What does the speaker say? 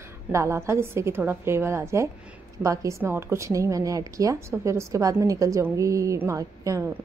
डाला था जिससे कि थोड़ा फ्लेवर आ जाए, बाकी इसमें और कुछ नहीं मैंने ऐड किया। सो फिर उसके बाद मैं निकल जाऊँगी।